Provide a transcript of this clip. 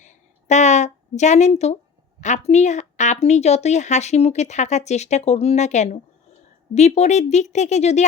তা জানেন তো, আপনি আপনি যতই হাসি মুখে থাকার চেষ্টা করুন না কেন, বিপরীত দিক থেকে যদি